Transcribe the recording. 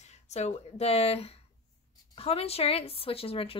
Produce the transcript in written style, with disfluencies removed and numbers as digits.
So the home insurance, which is renter's